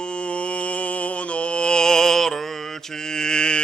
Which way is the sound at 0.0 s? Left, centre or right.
Left.